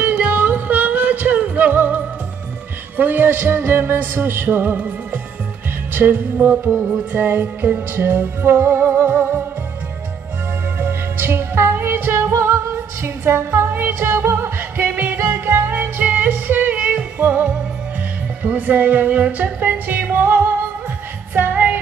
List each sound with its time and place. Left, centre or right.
0.0 s music: right
10.8 s music: right